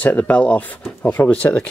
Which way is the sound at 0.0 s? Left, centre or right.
Centre.